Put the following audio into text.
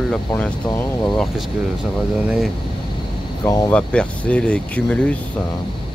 Là pour l'instant, on va voir qu'est-ce que ça va donner quand on va percer les cumulus.